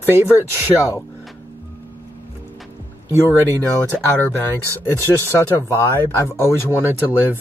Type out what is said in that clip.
Favorite show? You already know, it's Outer Banks. It's just such a vibe. I've always wanted to live